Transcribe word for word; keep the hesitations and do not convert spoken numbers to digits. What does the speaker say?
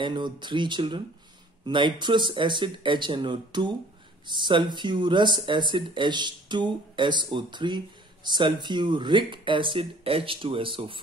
N O three children, nitrous acid H N O two, sulfurous acid H two S O three, sulfuric acid H two S O four.